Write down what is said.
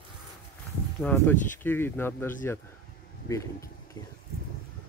Да, точечки видно от дождя-то. Беленькие такие.